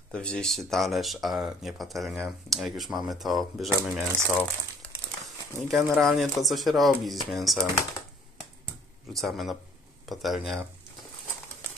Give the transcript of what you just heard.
To wzięliście talerz, a nie patelnię. Jak już mamy to, bierzemy mięso. I generalnie to, co się robi z mięsem. Wrzucamy na patelnię.